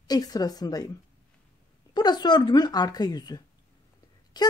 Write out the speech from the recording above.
İlk sırasındayım. Burası örgümün arka yüzü.